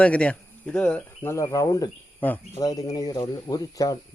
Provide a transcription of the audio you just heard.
എങ്ങനെയാ? ഇത് നല്ല റൗണ്ടിൽ, അതായത് ഇങ്ങനെ ഈ റൗണ്ടിൽ ഒരു ചാൺ.